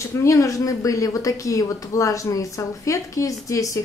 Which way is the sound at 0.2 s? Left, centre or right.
Left.